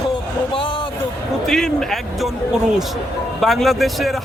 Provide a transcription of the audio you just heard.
প্রবাদ প্রতিম একজন পুরুষ, বাংলাদেশের।